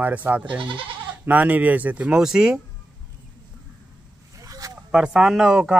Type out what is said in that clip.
हमारे साथ रहेंगे। नानी भी ऐसे थे। मौसी परेशान न होखा।